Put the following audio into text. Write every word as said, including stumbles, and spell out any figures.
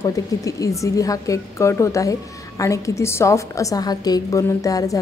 होते किती इझिली हा केक कट होत आहे आणि किती सॉफ्ट असा हा केक बनवून तयार झाला.